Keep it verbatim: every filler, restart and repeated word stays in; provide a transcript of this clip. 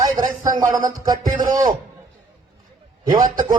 ರೈತ ಸಂಘ ಮಾಡೋಣ ಅಂತ ಕಟ್ಟಿದ್ರು. ಇವತ್ತು.